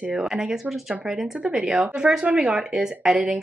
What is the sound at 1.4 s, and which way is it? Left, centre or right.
Speech, right.